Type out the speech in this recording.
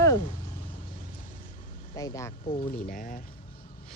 ใต้ดากปู่นี่นะ